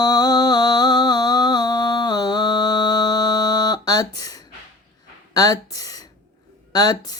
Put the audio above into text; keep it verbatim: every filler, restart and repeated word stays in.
আত আত আত।